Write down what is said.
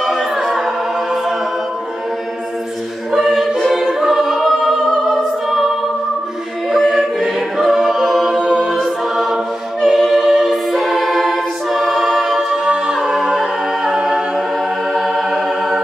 Within her bosom, within her bosom is safe.